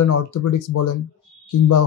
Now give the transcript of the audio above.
orthopaedics বলেন কিংবা